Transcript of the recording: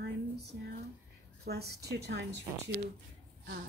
Times now, plus 2 times for 2.